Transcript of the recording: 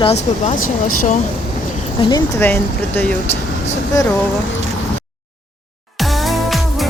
Раз побачила, що глінтвейн продають. Суперово.